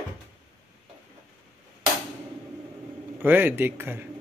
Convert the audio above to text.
ओए देख कर।